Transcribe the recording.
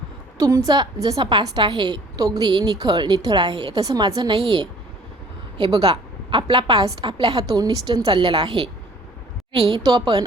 तुमचा जसा पास्ट आहे तो अगदी निखळ निथळ आहे, तसं माझं नाही आहे. हे बघा, आपला पास्ट आपल्या हातून निसटून चाललेला आहे आणि तो आपण.